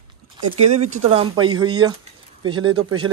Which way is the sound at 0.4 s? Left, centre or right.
Right.